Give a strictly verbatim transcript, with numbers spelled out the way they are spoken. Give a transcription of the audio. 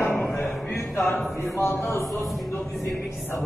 Büyük tarih yirmi altı Ağustos bin dokuz yüz yirmi iki sabahı.